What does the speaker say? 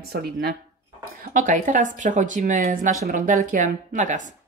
solidne. Ok, teraz przechodzimy z naszym rondelkiem na gaz.